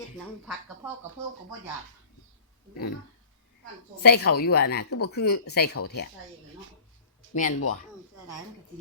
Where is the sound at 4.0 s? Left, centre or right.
Left.